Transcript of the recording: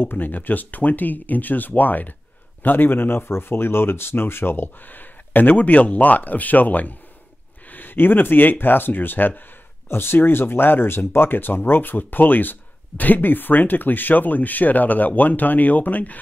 Opening of just 20 inches wide, not even enough for a fully loaded snow shovel. And there would be a lot of shoveling. Even if the 8 passengers had a series of ladders and buckets on ropes with pulleys, they'd be frantically shoveling shit out of that one tiny opening.